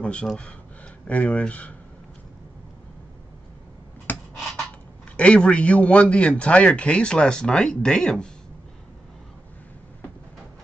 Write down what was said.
Myself. Anyways. Avery, you won the entire case last night? Damn.